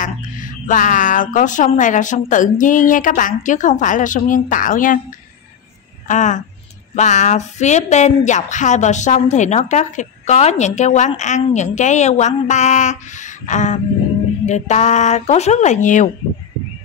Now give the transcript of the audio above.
Và con sông này là sông tự nhiên nha các bạn, chứ không phải là sông nhân tạo nha. Và phía bên dọc hai bờ sông thì nó có những cái quán ăn, những cái quán bar, người ta có rất là nhiều.